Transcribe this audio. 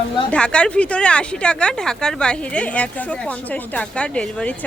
ঢাকার ভিতরে 80 টাকা, ঢাকার বাহিরে 150 টাকা ডেলিভারি।